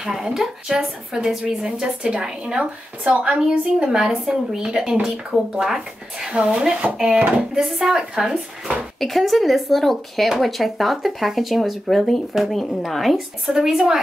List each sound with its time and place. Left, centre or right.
0.0 s speech: centre
9.0 s speech: centre